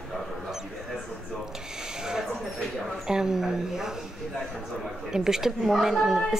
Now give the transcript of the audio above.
In bestimmten Momenten ist